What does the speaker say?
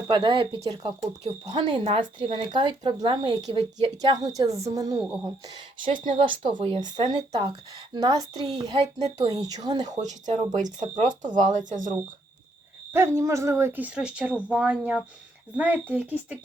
Випадає п'ятірка кубків, поганий настрій, виникають проблеми, які тягнуться з минулого. Щось не влаштовує, все не так. Настрій геть не той, нічого не хочеться робити, все просто валиться з рук. Певні, можливо, якісь розчарування, знаєте, якісь такі.